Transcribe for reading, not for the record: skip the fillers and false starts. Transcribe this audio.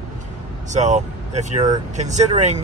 So if you're considering